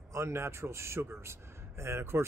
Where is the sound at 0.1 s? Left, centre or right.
Right.